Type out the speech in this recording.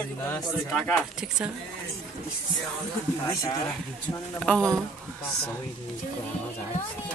ठिक छ। अँ।